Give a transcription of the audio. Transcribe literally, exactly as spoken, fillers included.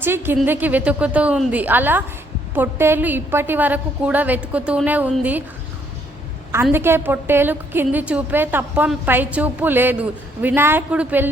కిందికి వెతుకుతూ ఉంది. అలా పొట్టేలు ఇప్పటి వరకు కూడా వెతుకుతూనే ఉంది. అందుకే పొట్టేలుకు కింది చూపే తప్ప పై చూపు లేదు. వినాయకుడు పెళ్ళి.